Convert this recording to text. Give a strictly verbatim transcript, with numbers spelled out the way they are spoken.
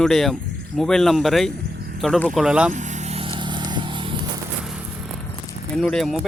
என்னுடைய மொபைல் நம்பரை தொடர்பு கொள்ளலாம். என்னுடைய மொபைல்.